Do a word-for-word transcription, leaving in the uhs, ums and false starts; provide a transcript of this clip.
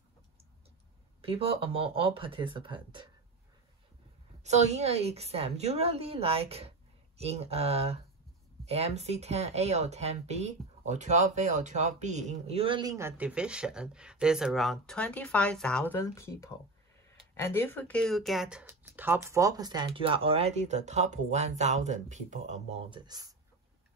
People among all participants. So in an exam, usually like in a A M C ten A or ten B or twelve A or twelve B, in usually in a division, there's around twenty-five thousand people. And if you get top four percent, you are already the top one thousand people among this.